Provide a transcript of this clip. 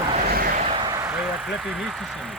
To jak lepiej miejsc ciśniemy.